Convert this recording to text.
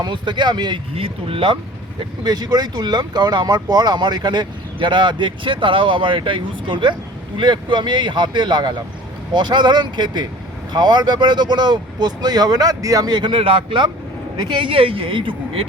চামচ থেকে আমি এই ঘি তুললাম, একটু বেশি করেই তুললাম, কারণ আমার পর আমার এখানে যারা দেখছে তারাও আবার এটা ইউজ করবে। তুলে একটু আমি এই হাতে লাগালাম। অসাধারণ খেতে, খাওয়ার ব্যাপারে তো কোনো প্রশ্নই হবে না। দিয়ে আমি এখানে রাখলাম, রেখে এই যে এইটুকু, এটা।